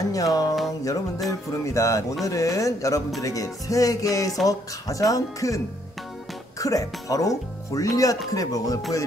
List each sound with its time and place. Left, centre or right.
0.0 s speech: left
6.6 s speech: left